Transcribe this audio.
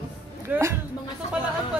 Girl, ito pala ang